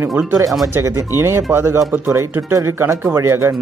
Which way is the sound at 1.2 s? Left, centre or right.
Right.